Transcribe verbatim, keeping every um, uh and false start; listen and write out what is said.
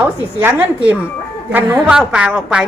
สิเสียเงินทิมคันหนูเว้าปากออกไป